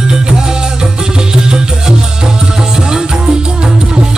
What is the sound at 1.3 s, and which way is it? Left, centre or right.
Music, centre.